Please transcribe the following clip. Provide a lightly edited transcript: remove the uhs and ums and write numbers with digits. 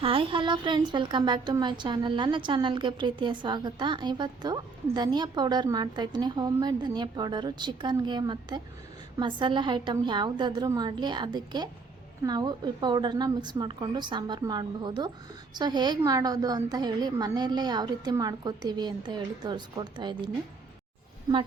Hi, hello friends, welcome back to my channel. ನನ್ನ ಚಾನಲ್ಗೆ ಪ್ರೀತಿಯ ಸ್ವಾಗತ. ಇವತ್ತು ಧನಿಯಾ ಪೌಡರ್ ಮಾಡ್ತಾಯಿದ್ದೀನಿ. ಹೋಮ್ ಮೇಡ್ ಧನಿಯಾ ಪೌಡರು. ಚಿಕನ್ಗೆ ಮತ್ತು ಮಸಾಲೆ ಐಟಮ್ ಯಾವುದಾದ್ರೂ ಮಾಡಲಿ, ಅದಕ್ಕೆ ನಾವು ಈ ಪೌಡರ್ನ ಮಿಕ್ಸ್ ಮಾಡಿಕೊಂಡು ಸಾಂಬಾರು ಮಾಡಬಹುದು. ಸೊ ಹೇಗೆ ಮಾಡೋದು ಅಂತ ಹೇಳಿ, ಮನೆಯಲ್ಲೇ ಯಾವ ರೀತಿ ಮಾಡ್ಕೋತೀವಿ ಅಂತ ಹೇಳಿ ತೋರಿಸ್ಕೊಡ್ತಾ ಇದ್ದೀನಿ.